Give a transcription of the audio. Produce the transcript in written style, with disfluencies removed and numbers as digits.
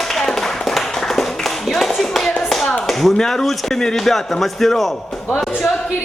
Артему, Йончику Ярославу, Двумя ручками, ребята, мастеров. Вовчок.